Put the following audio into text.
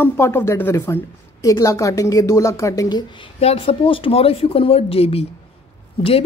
Some part of that is refund. 1 lakh काटेंगे, 2 lakh काटेंगे। यार suppose tomorrow if you convert JB।